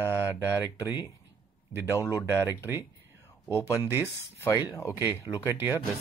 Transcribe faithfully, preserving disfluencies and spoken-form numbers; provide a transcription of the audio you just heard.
Uh, directory, the download directory. Open this file. Okay, look at here, the